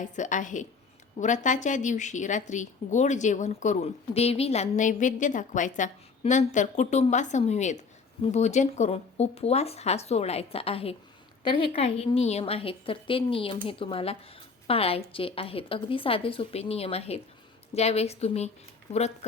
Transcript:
आहे. व्रताच्या दिवशी रात्री गोड जेवण करून देवीला नैवेद्य दाखवायचा. नंतर कुटुंबासमवेत भोजन करून उपवास हा सोडायचा आहे. तर हे काही नियम आहेत, तर ते नियम हे तुम्हाला पाळायचे आहेत. अगदी साधे सोपे नियम आहेत. ज्यावेळेस तुम्ही व्रत.